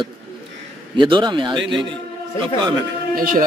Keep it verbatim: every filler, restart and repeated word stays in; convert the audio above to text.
ये दोहरा में यार। नहीं नहीं नहीं, कब कहा मैंने?